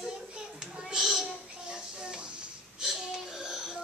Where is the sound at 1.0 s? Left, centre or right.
Centre.